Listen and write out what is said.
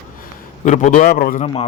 ഇതൊരു പൊതുവായ പ്രവചനം.